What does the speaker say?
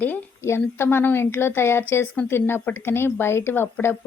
ఎంత మనం ఇంట్లో తయారు చేసుకుని తిన్నప్పటికీ బయట అప్పుడప్పుడు.